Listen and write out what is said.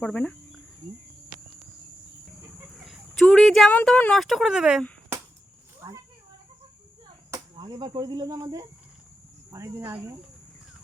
পড়বে না। চুড়ি যেমন তেমন নষ্ট করে দেবে। আগেরবার করে দিল না আমাদের অনেকদিন আগে।